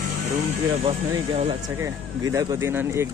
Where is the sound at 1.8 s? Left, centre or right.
Centre.